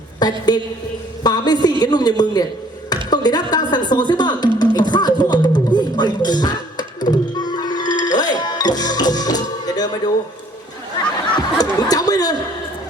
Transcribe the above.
แต่เด็กป่าไม่สิ่งกันหนุ่มอย่างมึงเนี่ย ต้องได้รับการสั่งสอนเสียบ้าง ไอ้ข้าชั่ว เฮ้ย จะเดินมาดู มึงจำไว้นะ